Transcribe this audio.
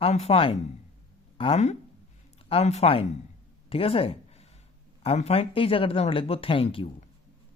I'm fine, I'm fine, ঠিক আছে, I'm fine. এই জায়গাটাতে আমরা লিখবো thank you.